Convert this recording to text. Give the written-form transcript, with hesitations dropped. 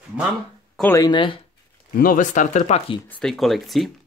Mam kolejne nowe starter packi z tej kolekcji.